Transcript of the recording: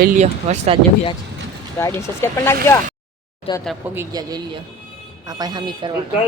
જોઈ લ્યો, વરસાદ જેવું આજ. તો આઈડી સબસ્ક્રાઈબ કરી નાખજો. તો અત્યારે પોગી ગયા, જોઈ લ્યો. આ ભાઈ હમી કરવાના.